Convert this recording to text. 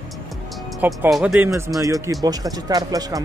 Qopqog'i deymizmi yoki boshqacha ta'riflash ham.